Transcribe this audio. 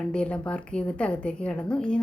വണ്ടിയെല്ലാം park ചെയ്തിട്ട് അകത്തേക്ക് കടന്നു. ഇനി.